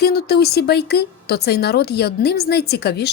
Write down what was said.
Кинути усі байки, то цей народ є одним з найцікавіших.